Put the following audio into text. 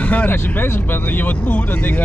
Als je bezig bent en je wordt moe, dan denk je.